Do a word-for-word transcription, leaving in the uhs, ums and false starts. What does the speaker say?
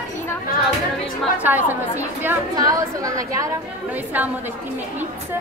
Ciao, sono Vilma. Ciao, sono Silvia. Ciao, sono Anna Chiara. Noi siamo del team Eclipse.